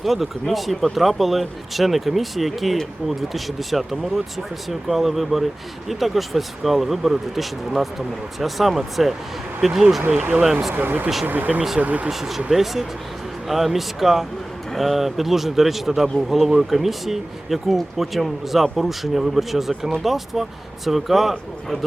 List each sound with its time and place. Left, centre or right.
0.0 s speech: centre
10.8 s speech: right
12.0 s speech: centre